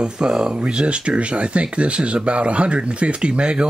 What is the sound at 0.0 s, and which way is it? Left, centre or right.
Speech, right.